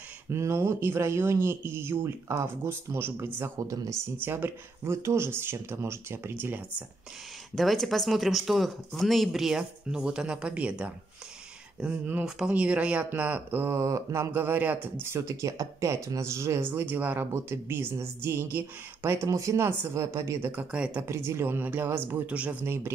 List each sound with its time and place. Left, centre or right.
0.3 s speech: right
3.5 s speech: right
4.2 s speech: right
7.5 s speech: centre; by 13.7 s right
13.7 s speech: right
15.0 s speech: right
19.2 s speech: right
20.4 s speech: centre
21.0 s speech: right; by 22.7 s centre